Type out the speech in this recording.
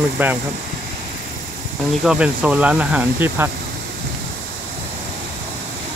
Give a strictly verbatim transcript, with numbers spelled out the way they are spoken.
อีกแบบครับ ตรงนี้ก็เป็นโซนร้านอาหารที่พัก